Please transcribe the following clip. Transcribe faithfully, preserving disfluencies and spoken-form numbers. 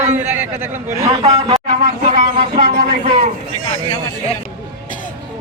আমার সালাম, আসসালামু আলাইকুম।